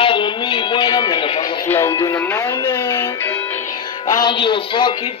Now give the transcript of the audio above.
Bother me when I'm in the fucking flow in the morning. I don't give a fuck if